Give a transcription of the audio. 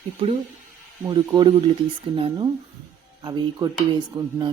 ఇప్పుడు 3 కోడిగుడ్లు తీసుకున్నాను, అవి కొట్టి వేసుకుంటున్నాను.